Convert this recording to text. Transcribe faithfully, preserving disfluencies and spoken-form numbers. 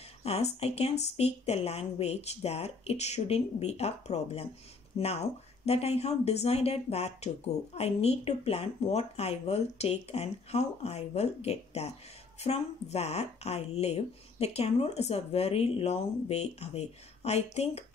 As I can speak the language there, it shouldn't be a problem. Now that I have decided where to go, I need to plan what I will take and how I will get there. From where I live, the Cameroon is a very long way away. I think.